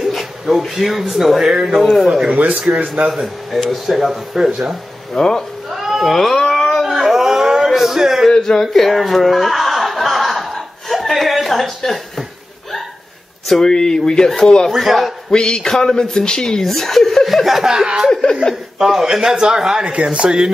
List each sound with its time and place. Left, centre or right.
0.0 s speech: centre
5.1 s speech: centre
5.7 s a sound: centre
6.1 s a sound: centre
8.3 s chuckle: centre
13.5 s speech: centre
14.7 s speech: centre
15.3 s a man's voice: centre
19.9 s speech: right